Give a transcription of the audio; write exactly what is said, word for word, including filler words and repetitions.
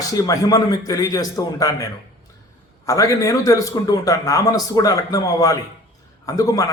కాశీ మహిమను మీకు తెలియజేస్తూ ఉంటాను నేను. అలాగే నేను తెలుసుకుంటూ ఉంటాను, నా మనస్సు కూడా లగ్నం అవ్వాలి. అందుకు మన.